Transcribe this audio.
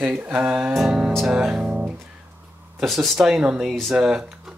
Okay, and the sustain on these